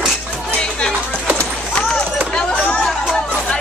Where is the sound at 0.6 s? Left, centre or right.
Centre.